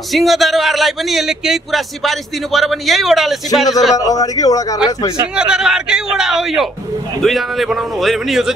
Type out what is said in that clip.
सिंहदरबारलाई पनि यसले केही कुरा सिफारिस दिनु पर्यो भने यही वडाले सिफारिस। सिंहदरबार अगाडिकै वडा कार्यालय छैन। सिंहदरबारकै वडा हो यो। दुईजनाले बनाउनु हुँदैन भने यो चाहिँ।